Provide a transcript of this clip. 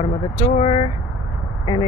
Bottom of the door, and